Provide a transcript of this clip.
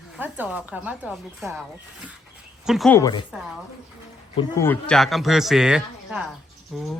มาจอบค่ะ มาจอบลูกสาว คุณครูบ่เนี่ย สาว คุณครูจากอำเภอเส ค่ะ โอ้